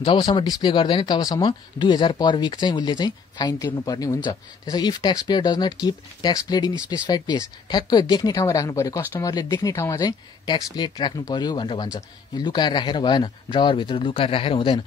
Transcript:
जबसम्म डिस्प्ले गर्दैन तबसम्म 2000 पर विक चाहिँ उसले चाहिँ फाइन तिर्नुपर्ने हुन्छ। त्यसो if tax payer does not keep tax plate in specified place, ठ्याक्कै देख्ने ठाउँमा राख्नु पर्यो, कस्टमरले देख्ने ठाउँमा चाहिँ ट्याक्स प्लेट राख्नु पर्यो भनेर भन्छ। यो लुकाएर राखेर भएन, ड्रवरभित्र लुकाएर राखेर हुँदैन।